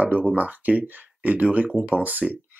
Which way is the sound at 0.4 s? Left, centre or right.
Right.